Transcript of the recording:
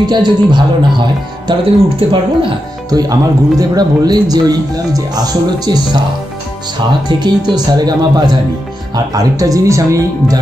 যদি ভালো না হয় তাহলে তো আমি উঠতে পারবো না। তো আমার গুরুদেবরা বললেন যে ওই যে আসল হচ্ছে সা, সা থেকেই তো সারেগামা পাধানি। আর আরেকটা জিনিস আমি